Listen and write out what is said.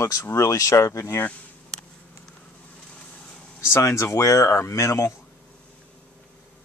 Looks really sharp in here. Signs of wear are minimal.